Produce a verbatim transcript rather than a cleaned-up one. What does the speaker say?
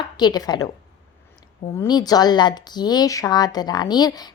কেটে ফেলো। অমনি জল্লাদ গিয়ে সাত রানীর।